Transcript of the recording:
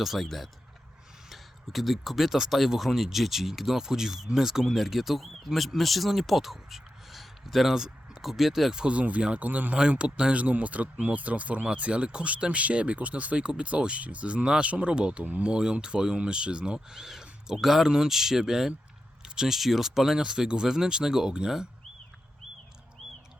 Just like that. Bo kiedy kobieta staje w ochronie dzieci, kiedy ona wchodzi w męską energię, to mężczyzną nie podchodź. I teraz kobiety, jak wchodzą w yang, one mają potężną moc transformacji, ale kosztem siebie, kosztem swojej kobiecości. Więc to jest naszą robotą, moją, twoją, mężczyzną, ogarnąć siebie w części rozpalenia swojego wewnętrznego ognia.